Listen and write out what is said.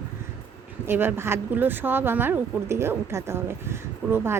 এবার ভাতগুলো সব আমার উপর দিকে উঠাতে হবে। পুরো ভাত।